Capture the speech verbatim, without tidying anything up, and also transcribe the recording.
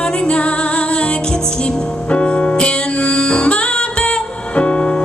I can't sleep in my bed.